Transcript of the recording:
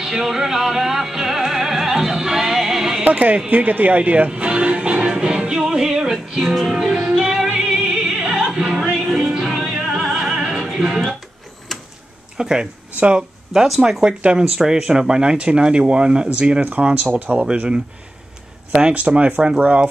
Children out after the rain. Okay, you get the idea. You'll hear a tuneful story ring through your Okay, so that's my quick demonstration of my 1991 Zenith console television. Thanks to my friend Ralph.